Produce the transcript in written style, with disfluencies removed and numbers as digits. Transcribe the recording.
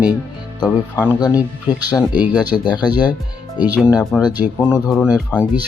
নেই, তবে fungal infection এই গাছে দেখা যায়। এই জন্য আপনারা যে কোনো ধরনের।